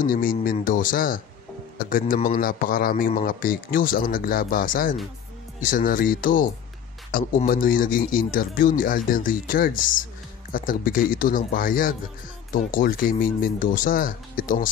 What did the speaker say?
Ni Maine Mendoza. Agad namang napakaraming mga fake news ang naglabasan. Isa na rito ang umano'y naging interview ni Alden Richards at nagbigay ito ng pahayag tungkol kay Maine Mendoza. Ito ang